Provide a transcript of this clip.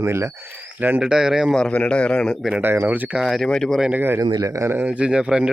രണ്ട് ടയർ MRFന്റെ ടയറാണ്. പിന്നെ ടയറിനെ കുറിച്ച് കാര്യമായിട്ട് പറയേണ്ട കാര്യമൊന്നുമില്ല. കാരണം എന്ന് വെച്ച് കഴിഞ്ഞാൽ ഫ്രണ്ട്.